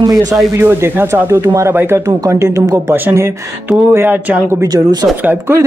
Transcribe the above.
ऐसा ही वीडियो देखना चाहते हो, तुम्हारा भाई का तुम कंटेंट तुमको पसंद है तो यार चैनल को भी जरूर सब्सक्राइब कर।